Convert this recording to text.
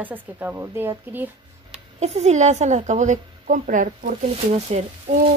Que acabo de adquirir. Esta hilaza la acabo de comprar porque le quiero hacer un